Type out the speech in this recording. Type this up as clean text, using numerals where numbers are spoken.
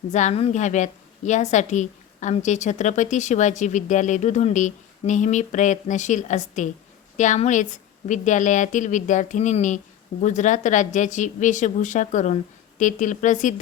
जाणून घ्याव्यात यासाठी आमचे छत्रपती शिवाजी विद्यालय दुधोंडी नेहमी प्रयत्नशील असते. त्यामुळेच विद्यालयातील विद्यार्थिनींनी गुजरात राज्याची वेशभूषा करून तेथील प्रसिद्ध.